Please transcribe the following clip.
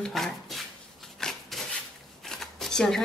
团，形成。